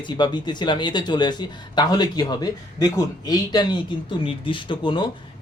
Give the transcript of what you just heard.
বা বিতে ছিলাম এতে চলে আসি, তাহলে কি হবে? দেখুন, এইটা নিয়ে কিন্তু নির্দিষ্ট কোনো